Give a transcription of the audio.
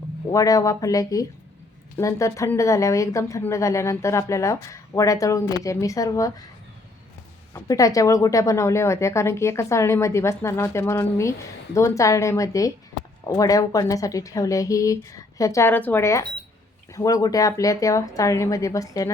वड्या वाफरल्या की नंतर थंड झाल्यावर, एकदम थंड झाल्यानंतर आपल्याला वड्या तळून घ्यायच्या. मी सर्व पिठाच्या वळगुट्या बनवल्या होत्या, कारण की एका चाळणीमध्ये बसणार नव्हत्या, म्हणून मी दोन चाळण्यामध्ये वड्या उकडण्यासाठी ठेवल्या. ह्या चारच वड्या वळगुट्या आपल्या त्या चाळणीमध्ये बसल्या.